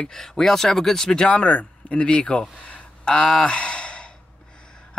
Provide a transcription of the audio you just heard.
We also have a good speedometer in the vehicle. I